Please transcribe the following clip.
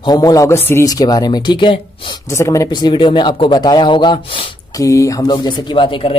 Homologous series के बारे में। ठीक है, जैसे कि मैंने पिछली वीडियो में आपको बताया होगा कि हम लोग जैसे कि बातें कर रहे